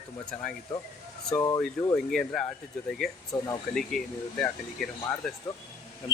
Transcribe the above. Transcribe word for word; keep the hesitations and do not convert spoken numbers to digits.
ತುಂಬ ಚೆನ್ನಾಗಿತ್ತು. ಸೊ ಇದು ಹೆಂಗೆ ಅಂದರೆ, ಆಟದ ಜೊತೆಗೆ ಸೊ ನಾವು ಕಲಿಕೆ ಏನಿರುತ್ತೆ, ಆ ಕಲಿಕೆನ ಮಾಡಿದಷ್ಟು.